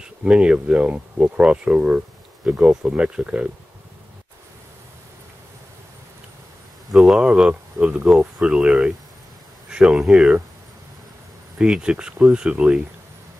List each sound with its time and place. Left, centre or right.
0.0 s speech: centre
6.9 s speech: centre
7.2 s speech: centre
11.5 s speech: centre